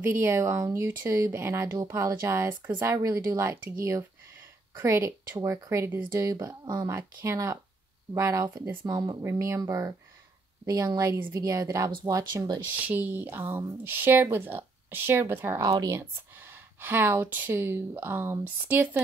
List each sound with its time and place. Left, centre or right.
0.0 s speech: right
6.4 s speech: right
7.2 s speech: right
8.8 s speech: right
9.2 s speech: right
12.7 s speech: centre
15.6 s speech: right
16.8 s speech: right